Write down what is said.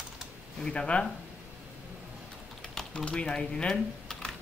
여기다가 로그인 아이디는.